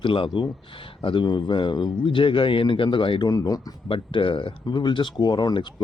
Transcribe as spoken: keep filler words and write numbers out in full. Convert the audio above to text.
ಇಲ್ಲ ಅದು ಅದು ವಿಜಯಗ ಏನಕ್ಕೆ ಅಂತ I don't know, but we will just go around, explore.